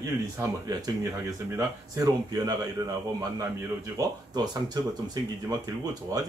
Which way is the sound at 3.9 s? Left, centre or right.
Centre.